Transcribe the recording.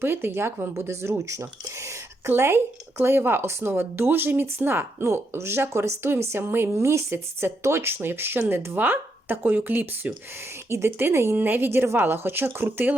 Як вам буде зручно. Клей, клеєва основа дуже міцна. Ну, вже користуємося ми місяць, це точно, якщо не два, такою кліпсою. І дитина її не відірвала, хоча крутила.